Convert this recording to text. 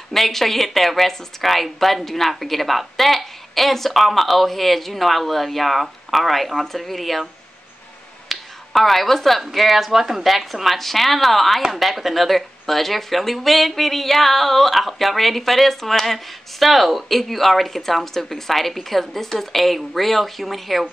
Make sure you hit that red subscribe button. Do not forget about that. And to all my old heads, you know I love y'all. All right, on to the video. All right, what's up, girls? Welcome back to my channel. I am back with another budget-friendly wig video. I hope y'all ready for this one. So, if you already can tell, I'm super excited because this is a real human hair